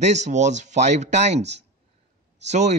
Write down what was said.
This was 5 times. So